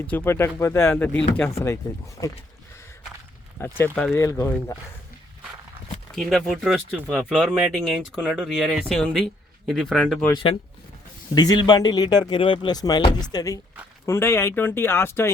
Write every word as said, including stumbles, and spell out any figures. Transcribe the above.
చూపెట్టకపోతే అంత deal cancel అవుతుంది. వచ్చే పదివేలు గోవిందా. కింద foot rest, floor matting వేయించుకున్నాడు. Rear AC ఉంది. ఇది front position. Diesel బండి, లీటర్కి ఇరవై ప్లస్ మైలేజ్ ఇస్తుంది. Hyundai I twenty Asta.